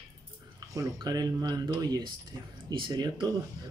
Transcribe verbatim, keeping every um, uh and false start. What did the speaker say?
Colocar el mando y este y sería todo.